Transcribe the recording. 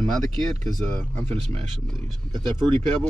Am I the kid? Because I'm finna smash some of these. Got that Fruity Pebble.